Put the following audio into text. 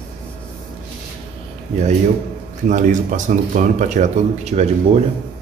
E aí eu finalizo passando o pano para tirar tudo que tiver de bolha.